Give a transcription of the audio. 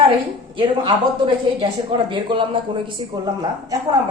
এরকম আবদ্ধ রেখে গ্যাসের কণা বের করলাম না, কোনো কিছুই করলাম না। এখন আমরা